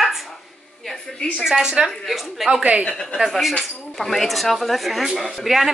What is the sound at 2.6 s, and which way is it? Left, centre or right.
Speech, right.